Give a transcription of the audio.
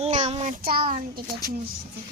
না, আমার চা আনতে গেছে।